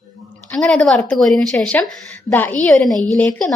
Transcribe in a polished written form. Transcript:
അങ്ങനെ അത് വറുത്ത് കോരിയതിന് ശേഷം ദാ ഈ ഒരു നെയ്യിലേക്ക്